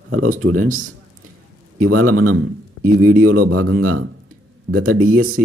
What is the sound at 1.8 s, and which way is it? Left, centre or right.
Speech, right.